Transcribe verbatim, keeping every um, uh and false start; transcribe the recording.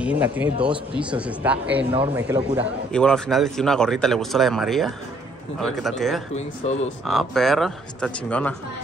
Tienda tiene dos pisos, está enorme, qué locura. Y bueno, al final decidí una gorrita, le gustó la de María. A ver qué tal queda. Twins todos. Ah, perra, está chingona.